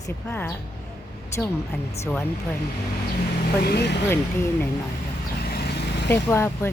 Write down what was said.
สิพา ชมอันสวนเพิ่น เพิ่นมีพื้นที่หน่อยๆดอกค่ะ แต่ว่าเพิ่น